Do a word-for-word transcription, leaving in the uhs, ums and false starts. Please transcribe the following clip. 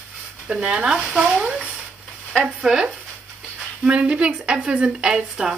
Banana Phones, Äpfel. Meine Lieblingsäpfel sind Elstar.